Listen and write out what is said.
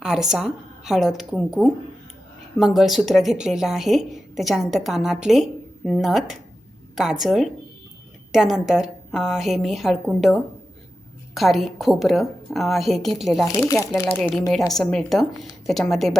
आरसा, हळद कुंकू, मंगळसूत्र घेतलेलं आहे. त्याच्यानंतर कानातले, नथ, काजळ, त्यानंतर हे मी हळकुंड, खारी खोबरं हे घेतलेलं आहे. हे आपल्याला रेडीमेड असं मिळतं. त्याच्यामध्ये.